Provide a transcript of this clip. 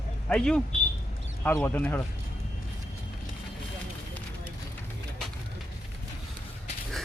આવી ગયું? સારું, વાંધો નહીં, હેડો.